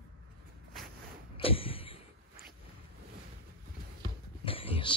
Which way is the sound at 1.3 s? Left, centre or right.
Centre.